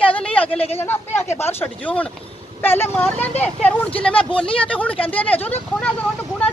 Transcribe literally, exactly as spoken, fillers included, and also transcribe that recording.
ایہدے لئی آ کے لے کے جانا، آپے آ کے باہر چھڈ جیو۔ ہن پہلے مار لیندے، فیر ہن جلے میں بولی آ تے ہن کہندے لے جاؤ۔ دیکھو نا، اگر اوہنوں گنا۔